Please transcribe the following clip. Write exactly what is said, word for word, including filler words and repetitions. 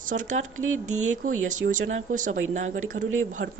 सरकारले दिएको यस योजनाको सबै नागरिकहरूले भरपूर।